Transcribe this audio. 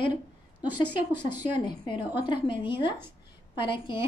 No sé si acusaciones, pero otras medidas para que